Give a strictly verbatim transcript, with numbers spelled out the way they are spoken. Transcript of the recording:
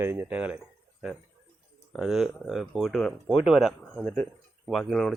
കഴിഞ്ഞിട്ടേക്കാലേ അത് പോയിട്ട് പോയിട്ട് വരാം. എന്നിട്ട് ബാക്കിയുള്ളതോട്.